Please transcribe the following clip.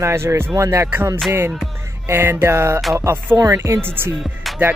Is one that comes in and a foreign entity that